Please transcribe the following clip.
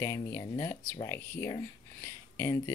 Macadamia nuts right here. And